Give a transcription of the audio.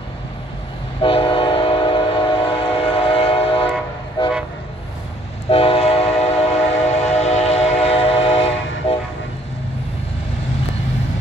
(no speech)